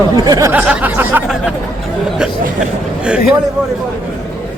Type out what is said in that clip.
പൊളി പൊളി പൊളി.